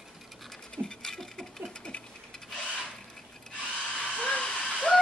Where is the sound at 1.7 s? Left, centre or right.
Left.